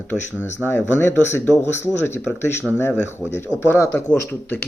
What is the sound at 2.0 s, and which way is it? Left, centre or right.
Speech, left.